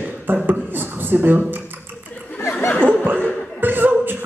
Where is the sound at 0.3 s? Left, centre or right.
Right.